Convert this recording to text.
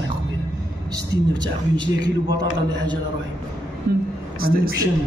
خويا 60 تاع خويا نشري كيلو بطاطا ولا حاجة على روحي. أنا.